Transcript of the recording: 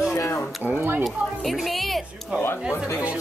Ooh. You can eat it.